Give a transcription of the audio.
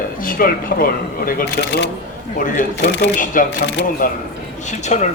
7월, 8월에 걸쳐서 우리 전통시장 장보는 날 실천을.